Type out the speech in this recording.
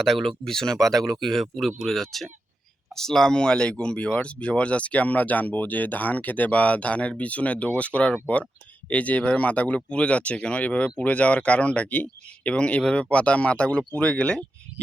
পাতাগুলো, বিছুনের পাতাগুলো কীভাবে পুড়ে পুড়ে যাচ্ছে। আসসালামু আলাইকুম ভিউয়ার্স, আজকে আমরা জানবো যে ধান খেতে বা ধানের বিছুনে দোগজ করার পর এই যে এভাবে মাথাগুলো পুড়ে যাচ্ছে কেন, এভাবে পুড়ে যাওয়ার কারণটা কি এবং এভাবে মাথাগুলো পুড়ে গেলে।